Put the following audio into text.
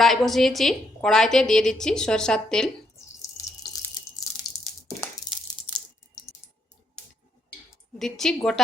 কড়াই বসিয়েছি, কড়াইতে দিয়ে দিচ্ছি সরষার তেল, দিচ্ছি গোটা।